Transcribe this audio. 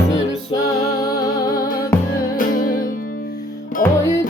Satır. Oy.